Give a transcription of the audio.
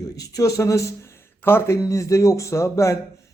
İstiyorsanız kart elinizde yoksa ben